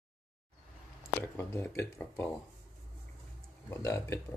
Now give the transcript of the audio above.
Так, вода опять пропала. Вода опять пропала.